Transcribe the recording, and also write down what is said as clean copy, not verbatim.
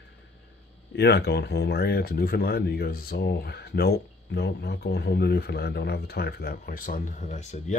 You're not going home, are you, to Newfoundland? And he goes, oh, no, not going home to Newfoundland. Don't have the time for that, my son. And I said, yeah.